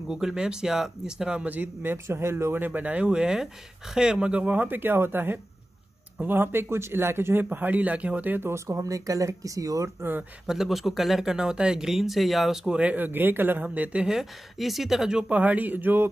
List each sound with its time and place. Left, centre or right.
0.1 s speech: centre
1.4 s a man's voice: right
3.1 s speech: centre
4.6 s a man's voice: right
8.4 s speech: right
10.4 s speech: centre
12.6 s speech: centre
12.9 s a man's voice: right
14.0 s speech: centre
15.3 s a man's voice: right